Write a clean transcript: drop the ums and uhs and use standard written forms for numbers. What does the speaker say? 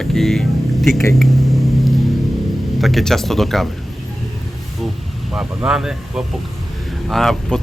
Taki tea cake. Takie ciasto do kawy. Tu ma banany, chłopak. A pod